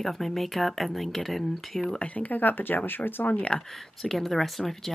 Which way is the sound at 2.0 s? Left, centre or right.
Left.